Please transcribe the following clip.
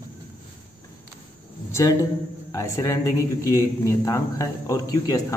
Z ऐसे रहने देंगे क्योंकि ये एक नियतांक है, और Q के स्थान।